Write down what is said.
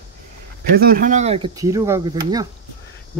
배선 하나가 이렇게 뒤로 가거든요.